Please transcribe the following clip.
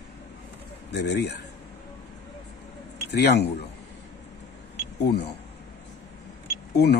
Debería. Triángulo. 1, 1.